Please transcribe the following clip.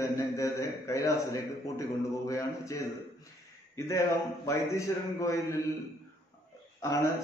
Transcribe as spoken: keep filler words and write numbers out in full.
തന്നെ ഇദ്ദേഹത്തെ കൈലാസത്തിലേക്ക് കൂട്ടിക്കൊണ്ടുപോവുകയാണ് ചെയ്തത്. ഇദ്ദേഹം വൈത്തീശ്വരൻ കോയിലിൽ ആണ്.